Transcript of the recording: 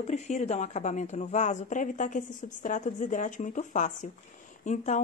Eu prefiro dar um acabamento no vaso para evitar que esse substrato desidrate muito fácil. Então,